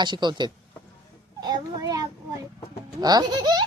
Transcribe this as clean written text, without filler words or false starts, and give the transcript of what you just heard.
शिकवतात? हा?